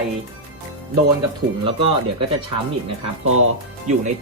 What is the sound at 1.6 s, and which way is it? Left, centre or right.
Speech, centre.